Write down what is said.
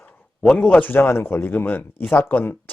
원고가 주장하는 권리금은 이 사건